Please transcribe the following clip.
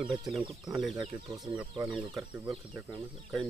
बच्चे लोगों को कहाँ ले जाके पोसूंगा पालूंगा करके बोल के देखा, मतलब कहीं।